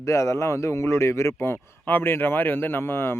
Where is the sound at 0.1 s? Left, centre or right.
Left.